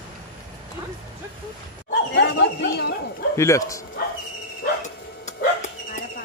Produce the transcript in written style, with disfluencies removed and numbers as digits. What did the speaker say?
There are about 3 or 4. He left.